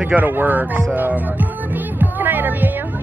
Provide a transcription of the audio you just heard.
To go to work, so. Can I interview you?